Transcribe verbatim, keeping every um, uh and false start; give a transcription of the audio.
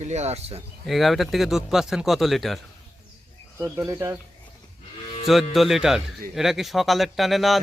Clear আসছে। এই গাভিটার থেকে দুধ পাচ্ছেন কত লিটার? চোদ্দ লিটার। চোদ্দ লিটার। এটা কি সকালের টানে না?